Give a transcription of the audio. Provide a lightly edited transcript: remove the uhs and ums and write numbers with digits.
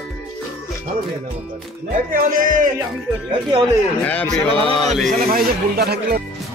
Happy Holi. Happy Holi. বিশালে ভাই যে ভুলটা থাকিলে।